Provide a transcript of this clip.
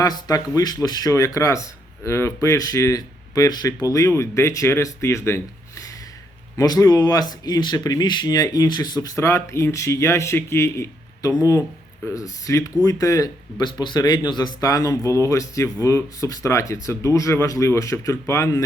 Нас так вийшло, що якраз перший полив йде через тиждень. Можливо, у вас інше приміщення, інший субстрат, інші ящики, тому слідкуйте безпосередньо за станом вологості в субстраті. Це дуже важливо, щоб тюльпан